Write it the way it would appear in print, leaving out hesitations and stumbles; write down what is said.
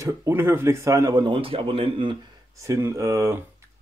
Unhöflich sein, aber 90 Abonnenten sind